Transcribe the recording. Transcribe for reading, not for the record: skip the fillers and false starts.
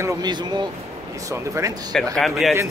Lo mismo y son diferentes. Pero cambia el